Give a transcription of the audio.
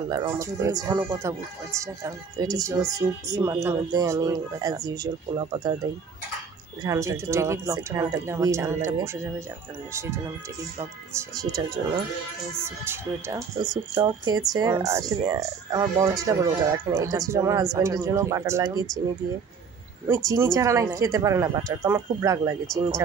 আল্লাহ রহমত করেছে। ঘন কথা বলতে পারছি না, কারণ তো এটা ছিল স্যুপ। মাথার মধ্যে আমি অ্যাজ ইউজুয়াল পোলাও পাতা দেই ঘ্রাণটার জন্য। ডেলি ব্লগটা ঘ্রাণটা খুবই ভালো লাগে, বসে যাবে, যার কারণে সেই জন্য আমি ডেলি ব্লগ দিচ্ছি সেটার জন্য। স্যুপ ছিল এটা, তো স্যুপটাও খেয়েছে। আসলে আমার বড় ছেলে আবার রোজা রাখে না। এটা ছিল আমার হাজব্যান্ডের জন্য বাটার লাগিয়ে চিনি দিয়ে। উনি চিনি ছাড়া নাকি খেতে পারে না বাটার, তো আমার খুব রাগ লাগে চিনি ছাড়া।